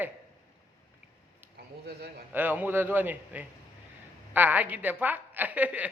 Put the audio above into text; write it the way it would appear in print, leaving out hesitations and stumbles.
เอาหมูสวยๆ ก่อน เออ เอาหมูสวยๆ นี่ นี่ ให้กินแต่ผัก